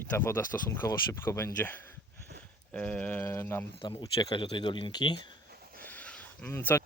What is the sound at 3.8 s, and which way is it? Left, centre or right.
Speech, left.